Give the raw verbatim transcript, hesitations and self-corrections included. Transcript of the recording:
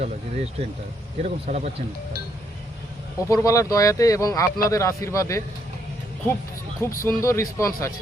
গেল যে রেস্টুরেন্টটা, কিরকম সাড়া পাচ্ছেন? ওপরওয়ালার দয়াতে এবং আপনাদের আশীর্বাদে খুব খুব সুন্দর রেসপন্স আছে।